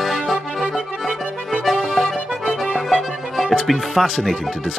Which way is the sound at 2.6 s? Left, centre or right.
Right.